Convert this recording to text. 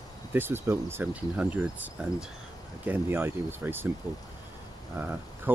This was built in the 1700s, and again the idea was very simple.